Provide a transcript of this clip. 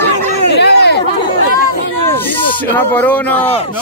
Uno por uno.